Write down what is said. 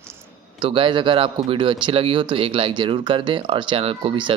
तो गाइज़ अगर आपको वीडियो अच्छी लगी हो तो एक लाइक ज़रूर कर दें और चैनल को भी।